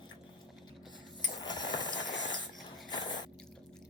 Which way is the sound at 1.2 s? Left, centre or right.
Centre.